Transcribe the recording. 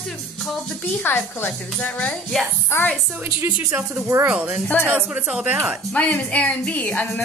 Called the Beehive Collective, is that right? Yes. All right, so introduce yourself to the world and tell us what it's all about. My name is Erin B. I'm a